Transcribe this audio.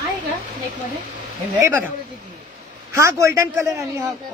आहे का नेटमध्ये? हे बघा, हा गोल्डन कलर आणि हा.